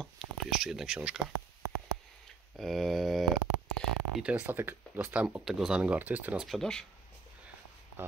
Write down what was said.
Tu jeszcze jedna książka. I ten statek dostałem od tego znanego artysty na sprzedaż.